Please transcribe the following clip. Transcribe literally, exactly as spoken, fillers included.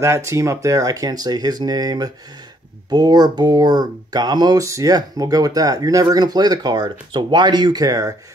That team up there, I can't say his name. Borborygmos? Yeah, we'll go with that. You're never going to play the card, so why do you care?